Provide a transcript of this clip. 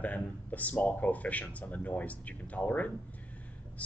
Than the small coefficients and the noise that you can tolerate.